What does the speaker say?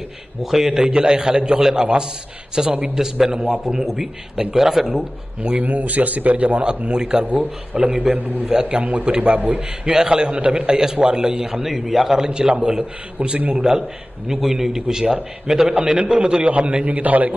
Bu xëyee tey jël ay xale jox leen avance, saison bi des benn mois pour mu ubbi, dañ koy rafetlu, muy mu Cheikh Super Diamono ak Mouri Cargo wala muy BMW ak ki am mooy Petit Baboy. Ñuy ay xale yoo xam ne tamit ay espoir la yi nga xam ne yu ñu yaakaar lañ ci làmb ëllëg. Kon sëñ Mourou daal ñu koy nuyu di ko ziar, mais tamit am na yeneen promoteurs yoo xam ne ñu ngi taxawal ay.